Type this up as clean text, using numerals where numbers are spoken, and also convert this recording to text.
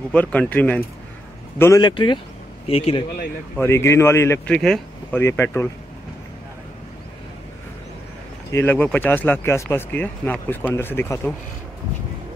ऊपर कंट्रीमैन, दोनों इलेक्ट्रिक है, एक ही और ये ग्रीन वाली इलेक्ट्रिक है और ये पेट्रोल। ये लगभग 50 लाख के आसपास की है। मैं आपको इसको अंदर से दिखाता हूँ।